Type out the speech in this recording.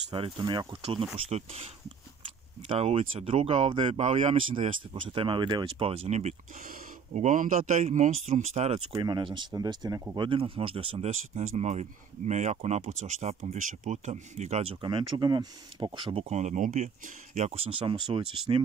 Stvari, to mi je jako čudno, pošto je ta ulica druga ovde, ali ja mislim da jeste, pošto je taj mali delić povezan, nije bitno. Uglavnom da, taj monstrum starac koji ima, ne znam, 70 i neku godinu, možda i 80, ne znam, ali me je jako napucao štapom više puta i gađao kamenčugama, pokušao bukvalno da me ubije, iako sam samo sa ulice snimao.